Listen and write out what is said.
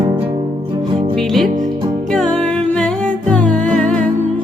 Bilip görmeden.